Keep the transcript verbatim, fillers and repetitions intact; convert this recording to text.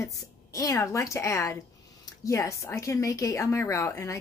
And I'd like to add, yes, I can make eight on my route, and I